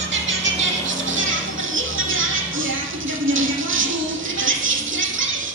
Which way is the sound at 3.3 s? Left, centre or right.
Right.